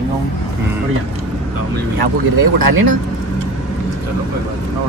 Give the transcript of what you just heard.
बढ़िया। आपको गिर गई, उठा लेना। चलो कोई बात नहीं।